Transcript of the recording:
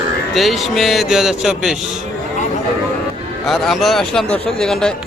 23 মে 2024। আর আমরা আসলাম দর্শক যেখানটায়।